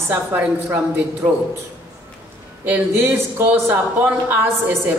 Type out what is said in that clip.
Suffering from the drought. And this calls upon us as a